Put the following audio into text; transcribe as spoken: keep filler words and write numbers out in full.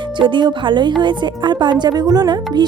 যদিও ভালোই হয়েছে। আর পাঞ্জাবিগুলো না।